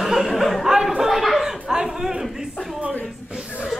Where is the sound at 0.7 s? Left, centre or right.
Centre.